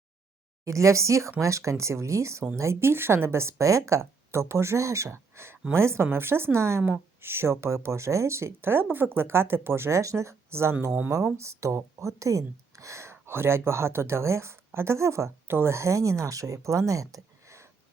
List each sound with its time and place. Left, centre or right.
0.6 s speech: right